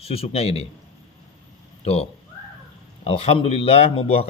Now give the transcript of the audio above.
Susuknya ini. Tuh. Alhamdulillah membuahkan.